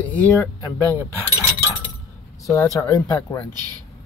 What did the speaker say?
Here and bang it. So that's our impact wrench.